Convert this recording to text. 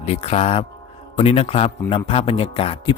สดีครับ วันนี้นะครับผมนำภาพบรรยากาศที่